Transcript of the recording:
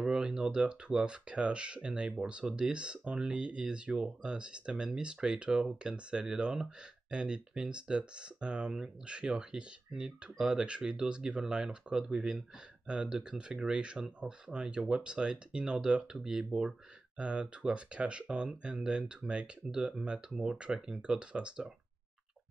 In order to have cache enabled. So this only is your system administrator who can set it on, and it means that she or he need to add actually those given line of code within the configuration of your website in order to be able to have cache on and then to make the Matomo tracking code faster.